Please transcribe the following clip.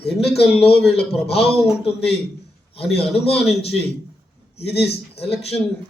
ఎన్నికల్లో వీళ్ళ ప్రభావం ఉంటుంది అని అనుమానించి ఇది ఎలక్షన్.